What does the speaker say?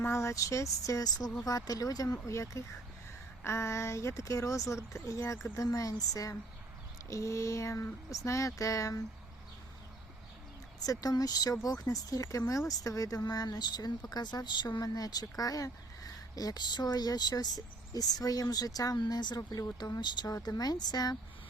Мала честь слугувати людям, у яких є такий розлад, як деменція. І знаєте, це тому, що Бог настільки милостивий до мене, що Він показав, що мене чекає, якщо я щось із своїм життям не зроблю, тому що деменція.